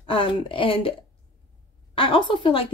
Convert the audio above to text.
And I also feel like